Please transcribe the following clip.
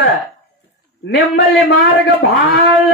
ನಿಮ್ಮಲ್ಲಿ ಮಾರ್ಗ ಬಹಳ.